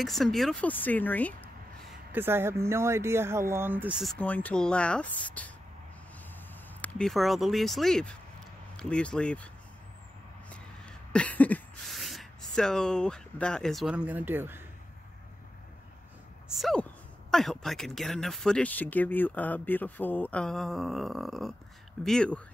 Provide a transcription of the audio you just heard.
Some beautiful scenery, because I have no idea how long this is going to last before all the leaves leave. Leaves leave. So that is what I'm going to do. So I hope I can get enough footage to give you a beautiful view.